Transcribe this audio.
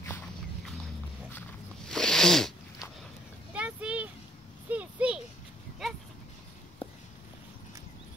Desi, C, C. Yes.